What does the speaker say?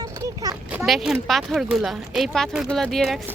দেখেন পাথরগুলা, এই পাথরগুলা দিয়ে রাখছে।